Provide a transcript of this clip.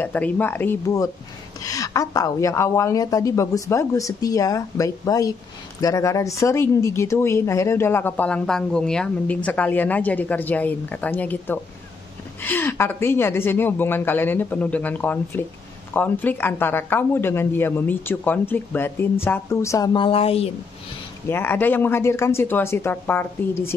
Terima, ribut. Atau yang awalnya tadi bagus-bagus, setia, baik-baik, gara-gara sering digituin, akhirnya udahlah kepalang tanggung ya, mending sekalian aja dikerjain, katanya gitu. Artinya di sini hubungan kalian ini penuh dengan konflik. Konflik antara kamu dengan dia memicu konflik batin satu sama lain. Ya, ada yang menghadirkan situasi third party di sini.